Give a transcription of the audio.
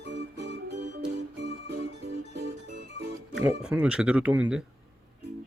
어, 확률 제대로 똥인데?